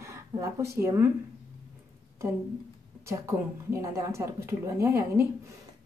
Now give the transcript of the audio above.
Labu siem dan jagung. Ini nanti akan saya rebus duluan ya yang ini.